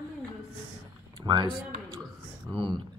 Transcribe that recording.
Mas.